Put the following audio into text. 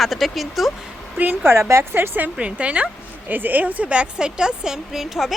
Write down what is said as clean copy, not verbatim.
হাতাটা কিন্তু প্রিন্ট করা, back side same print, তাই না? এই যে এই হচ্ছে ব্যাক সাইডটা সেম প্রিন্ট হবে।